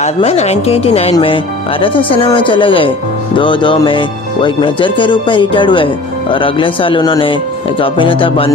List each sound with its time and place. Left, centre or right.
0.0 s speech: left